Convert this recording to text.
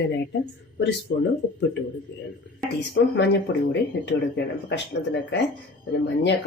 അതിനായിട്ട് ഒരു സ്പൂണ് ഉപ്പിട്ട് കൊടുക്കുകയാണ്. ടീസ്പൂൺ മഞ്ഞൾപ്പൊടി കൂടി ഇട്ട് കൊടുക്കുകയാണ്. അപ്പോൾ കഷ്ണത്തിനൊക്കെ ഒരു മഞ്ഞ